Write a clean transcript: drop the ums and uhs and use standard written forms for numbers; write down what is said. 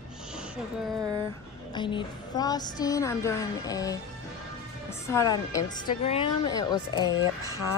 Sugar. I need frosting. I'm doing a, I saw it on Instagram. It was a